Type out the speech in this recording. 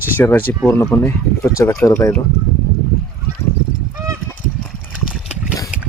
शरीराची पूर्णपणे स्वच्छता करत आहे तो.